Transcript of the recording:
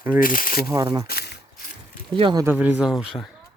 Вирізку гарно. Ягода врізавша.